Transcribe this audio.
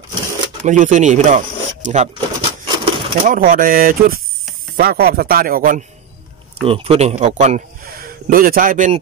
มันอยู่ซื่อนี่พี่น้องนี่ครับ ให้เขาถอดไอ้ชุด ฝาครอบสตาร์ทนี่ออกก่อน นี่ชุดนี้ออกก่อน โดยจะใช้เป็น